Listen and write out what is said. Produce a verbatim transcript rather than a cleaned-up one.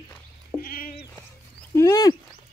Hmm.